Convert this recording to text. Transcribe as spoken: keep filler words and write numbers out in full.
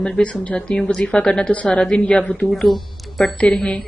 भी समझाती हूँ। वजीफ़ा करना तो सारा दिन या वदूद हो पढ़ते रहें।